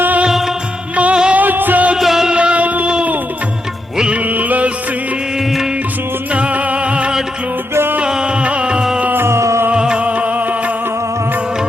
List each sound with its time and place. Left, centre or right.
0.3 s music: centre
0.9 s music: right
1.4 s music: right
2.0 s music: centre
2.3 s music: right
3.9 s music: centre
4.3 s music: right
6.3 s music: right
9.2 s music: right
9.7 s music: centre